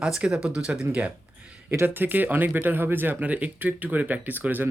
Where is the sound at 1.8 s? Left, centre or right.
Right.